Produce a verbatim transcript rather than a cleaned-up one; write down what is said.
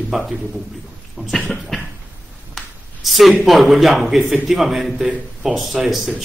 Dibattito pubblico, non so se è chiaro. Se poi vogliamo che effettivamente possa esserci.